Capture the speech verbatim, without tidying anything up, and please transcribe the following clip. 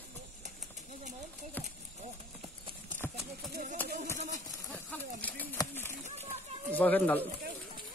Zoi hian nalh.